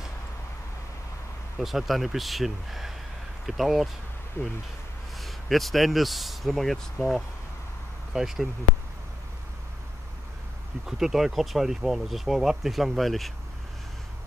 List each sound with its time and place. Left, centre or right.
1.6 s speech: centre
4.4 s speech: left
5.2 s speech: centre
10.9 s speech: centre